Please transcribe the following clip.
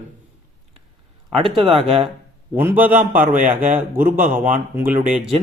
அடுத்ததாக 9ஆம் பார்வையாக குரு பகவான் உங்களுடைய